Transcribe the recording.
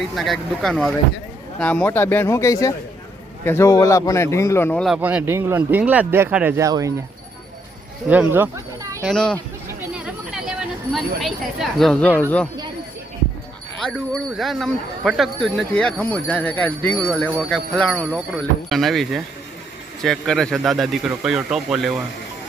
રીતના કાંઈક દુકાનો આવે છે. આ મોટા બેન શું કહે છે કે જો ઓલા પણ ઢીંગલો ને ઓલા પણ ઢીંગલો ને ઢીંગલા જ દેખાડે જાઓ અહીંયા. જેમ જો એનો જો જો જો આડું ઓળું જાય ને આમ ભટકતું જ નથી, એક હમું જ જાય છે. કાંઈ ઢીંગલો લેવો, કાંઈ ફલાણો લોકડો લેવો. નવી છે, ચેક કરે છે દાદા દીકરો કયો ટોપો લેવો.